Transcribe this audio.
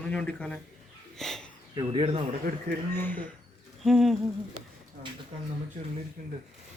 ഞൊണ്ടിക്കാലേ എവിടെയായിരുന്നു? അവിടെ കിടക്കായിരുന്നുണ്ട്. കണ്ണുമ്മ ചെള്ളിരിക്കുന്നുണ്ട്.